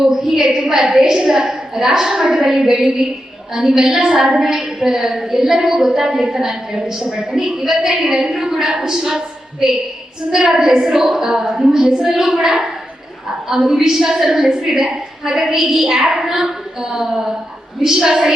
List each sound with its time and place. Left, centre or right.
0.1 s a woman's voice: centre